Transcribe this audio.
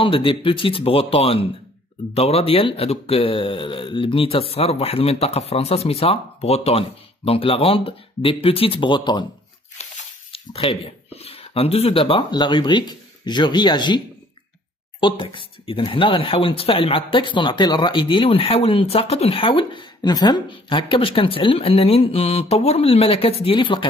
Des petites Bretonnes، الدورة ديال هذوك البنيتات الصغار بواحد المنطقة في فرنسا سميتها Bretagne. Donc la ronde des petites Bretonnes. Très bien. غندوزو دابا la rubrique je réagis au texte. إذا هنا غنحاول نتفاعل مع ال texte ونعطي الرأي ديالي ونحاول ننتقد ونحاول نفهم هكا باش كنتعلم انني نطور من الملكات ديالي في القراءة.